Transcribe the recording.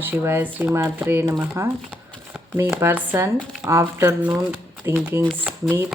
శివాయ, శ్రీమాత్రే నమః. మీ person afternoon thinkings, మీ.